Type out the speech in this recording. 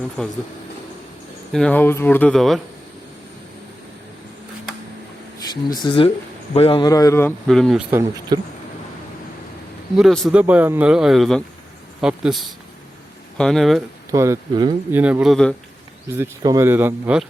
Fazla. Yine havuz burada da var. Şimdi size bayanlara ayrılan bölümü göstermek istiyorum. Burası da bayanlara ayrılan abdesthane ve tuvalet bölümü. Yine burada da bizdeki kameryadan var.